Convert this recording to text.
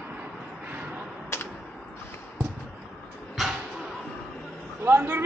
Ulan dur.